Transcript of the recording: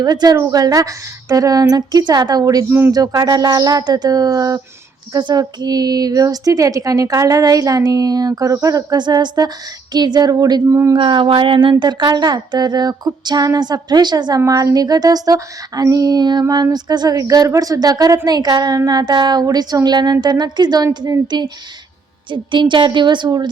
दिवस जर उघडला तर नक्कीच आता उडीद मूग जो काढायला आला तर तो कसं की व्यवस्थित या ठिकाणी काढला जाईल. आणि खरोखर कसं असतं की जर उडीद मुंग वाळल्यानंतर काढला तर खूप छान असा फ्रेश असा माल निघत असतो आणि माणूस कसं गडबडसुद्धा करत नाही, कारण आता उडीद सोंगल्यानंतर नक्कीच 2-3 3-4 दिवस.